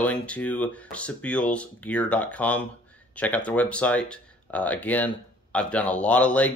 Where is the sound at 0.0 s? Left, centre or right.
Centre.